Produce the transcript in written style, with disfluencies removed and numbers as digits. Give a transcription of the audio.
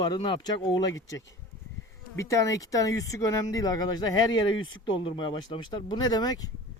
Arı ne yapacak? Oğula gidecek. Bir tane iki tane yüzsük önemli değil arkadaşlar. Her yere yüzsük doldurmaya başlamışlar. Bu ne demek?